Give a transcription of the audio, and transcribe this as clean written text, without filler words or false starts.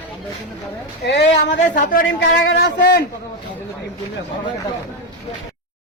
এই আমাদের ছাত্র টিম কারাগারে আছেন?